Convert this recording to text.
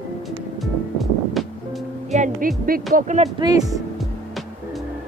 And big, big coconut trees.